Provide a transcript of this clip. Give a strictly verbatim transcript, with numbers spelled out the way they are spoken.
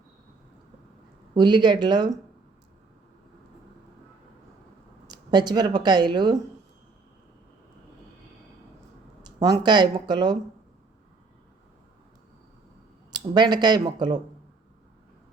ఉల్లిగడ్డలు, పచ్చిమిరపకాయలు, వంకాయ ముక్కలు, బెండకాయ ముక్కలు.